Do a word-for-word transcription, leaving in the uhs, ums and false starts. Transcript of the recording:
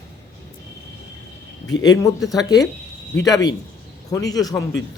এর মধ্যে থাকে ভিটামিন, খনিজ সমৃদ্ধ।